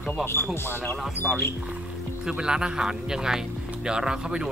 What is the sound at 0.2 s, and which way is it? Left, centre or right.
Speech, left.